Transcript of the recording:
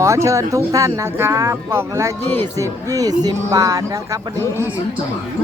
อเชิญทุกท่านนะครับกล่องละ20 20 บาทนะครับวันนี้ สนใจ